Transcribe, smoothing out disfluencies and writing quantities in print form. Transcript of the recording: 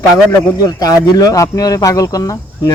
পাগল লোক টাকা দিল। আপনি ওরে পাগল কর না?